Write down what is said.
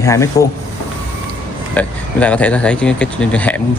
2 mét vuông. Đây, chúng ta có thể thấy cái hẻm.